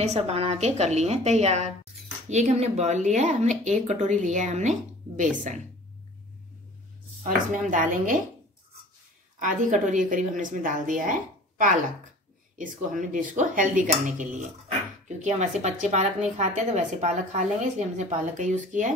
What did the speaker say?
ये सब बना के कर लिए हैं तैयार। ये हमने बॉल लिया है, हमने एक कटोरी लिया है हमने बेसन, और इसमें हम डालेंगे आधी कटोरी के करीब हमने इसमें डाल दिया है पालक। इसको हमने डिश को हेल्दी करने के लिए, क्योंकि हम वैसे कच्चे पालक नहीं खाते तो वैसे पालक खा लेंगे, इसलिए हमने पालक का यूज़ किया है।